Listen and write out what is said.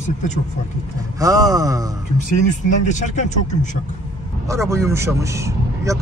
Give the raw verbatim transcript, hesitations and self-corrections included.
Tümsekte çok fark etti. Yani. Ha. Tümseğin üstünden geçerken çok yumuşak. Araba yumuşamış.